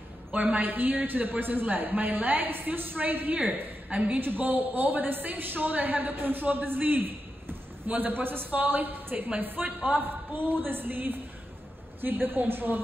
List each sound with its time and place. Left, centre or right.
0.3 s a woman's voice: right
0.6 s a man's voice: right